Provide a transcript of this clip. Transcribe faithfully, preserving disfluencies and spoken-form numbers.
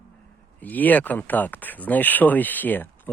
Є контакт, знайшов іще.